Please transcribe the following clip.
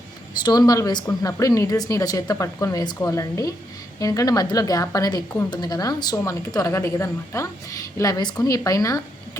Stone ball వేసుకుంటున్నప్పుడు ఈ నీడిల్స్ని ఇలా చేత్తో పట్టుకొని వేసుకోవాలండి, ఎందుకంటే మధ్యలో గ్యాప్ అనేది ఎక్కువ ఉంటుంది కదా, సో మనకి త్వరగా దిగదనమాట. ఇలా వేసుకొని ఈ పైన.